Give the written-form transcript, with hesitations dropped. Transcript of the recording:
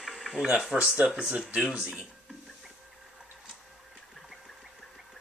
Ooh, that first step is a doozy.